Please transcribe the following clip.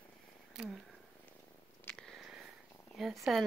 Yes, I